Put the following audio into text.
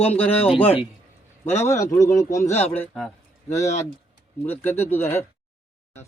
કોમ કરે ઓભળ. દિલથી. બરાબર, અને થોડું ઘણું કોમ છે આપણે. હા. એટલે આ મુહૂર્ત કરી દે તું તારે.